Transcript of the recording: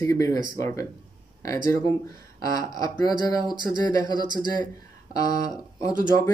থেকে বের হয়ে আসতে পারবেন। যেরকম আপনারা যারা হচ্ছে যে দেখা যাচ্ছে যে হয়তো জবে।